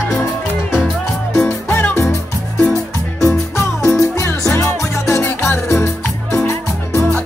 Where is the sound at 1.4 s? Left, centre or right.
Left.